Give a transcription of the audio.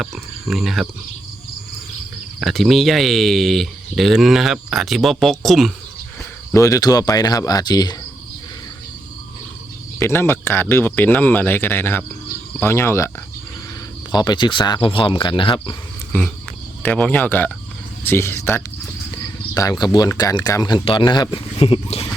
นี่นะครับ อาจที่มีใย เดินนะครับ อาจที่บ่ปกคลุม โดยทั่วๆไปนะครับ อาจที่ เป็นน้ำอากาศหรือว่าเป็นน้ำอะไรก็ได้นะครับเบาเน่าก็ พอไปศึกษาพร้อมๆกันนะครับ แต่เบาเน่าก็ สิตัด ตามกระบวนการตามขั้นตอนนะครับ